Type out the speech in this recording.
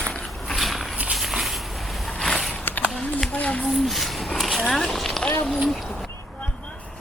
Bana bayağı bulmuş. Ha? Bayağı bulmuş.